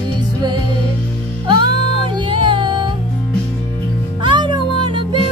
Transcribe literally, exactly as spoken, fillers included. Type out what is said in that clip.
This way. Oh yeah. I don't wanna be.